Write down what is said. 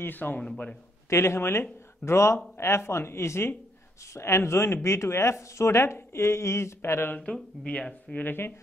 सम हुनु पर्यो। त्यही लेखेँ मैले, draw F on EC and join B to F so that A is parallel to BF। Yo लेखेँ।